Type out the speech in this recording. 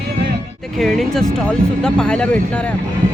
ते खेळणींचा स्टॉल सुद्धा पाहायला भेटणार आहे आपल्याला.